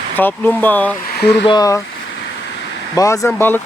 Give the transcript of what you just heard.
Kaplumbağa, kurbağa, bazen balık.